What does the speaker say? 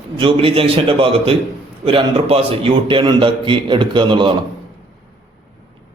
Jubilee ജംഗ്ഷന്റെ ഭാഗത്ത് ഒരു underpass U turn ഉണ്ടാക്കി എടുക്കുക എന്നുള്ളതാണ്.